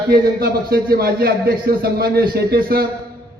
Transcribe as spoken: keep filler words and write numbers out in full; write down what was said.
भारतीय जनता पक्षाचे माजी अध्यक्ष सन्मान्य शेटे सर.